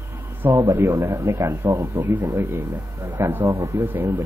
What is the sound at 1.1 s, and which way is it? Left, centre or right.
Speech, right.